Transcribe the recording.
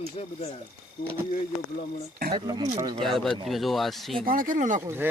ત્યારબાદ તમે જો આ સિંગ. કેટલો નાખો?